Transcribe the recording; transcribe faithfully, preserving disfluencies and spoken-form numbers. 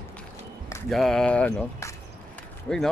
Ga, ano. Wait, no?